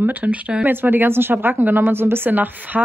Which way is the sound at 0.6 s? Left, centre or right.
Right.